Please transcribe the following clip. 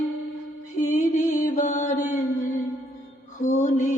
ফিরিবারে হলি।